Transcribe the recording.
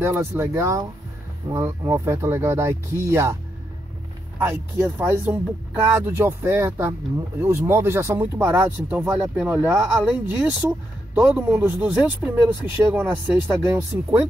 Delas legal, uma oferta legal é da IKEA. A IKEA faz um bocado de oferta, os móveis já são muito baratos, então vale a pena olhar. Além disso, todo mundo, os 200 primeiros que chegam na sexta ganham 50